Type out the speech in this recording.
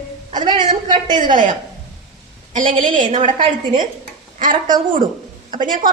അത് വേണമെങ്കിൽ നമുക്ക് കട്ട് ചെയ്ത് കളയാം, അല്ലെങ്കിലേ നമ്മുടെ കഴുത്തിന് ഇറക്കം കൂടും. അപ്പൊ ഞാൻ